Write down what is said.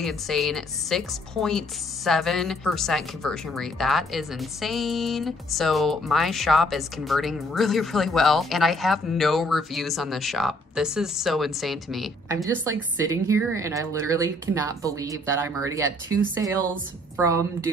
Insane 6.7% conversion rate. That is insane. So my shop is converting really, really well, and I have no reviews on this shop. This is so insane to me. I'm just like sitting here and I literally cannot believe that I'm already at 2 sales from